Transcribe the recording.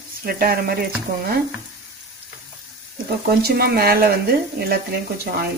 Spread ஆகிற மாதிரி வச்சுக்கோங்க. இப்போ கொஞ்சமாக மேலே வந்து எல்லாத்துலேயும் கொஞ்சம் ஆயில்.